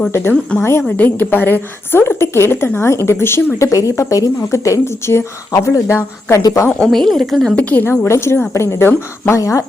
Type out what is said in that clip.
போட்டதும் மாயா வந்து இங்க பாரு சொல்றது கேளுத்தனா, இந்த விஷயம் மட்டும் பெரியப்பா பெரியம்மாவுக்கு தெரிஞ்சிச்சு அவ்வளவுதான், கண்டிப்பா உன் மேல இருக்கிற நம்பிக்கையெல்லாம் உடைச்சிரும் அப்படின்னதும் மாயா.